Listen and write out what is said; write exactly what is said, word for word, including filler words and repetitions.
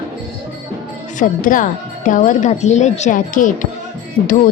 सदरा, त्यावर घातलेलं जॅकेट, धो.